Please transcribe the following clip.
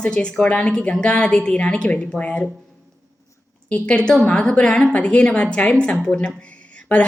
చేసుకోవడానికి గంగానదీ తీరానికి వెళ్ళిపోయారు. ఇక్కడితో మాఘపురాణం 15వ అధ్యాయం సంపూర్ణం.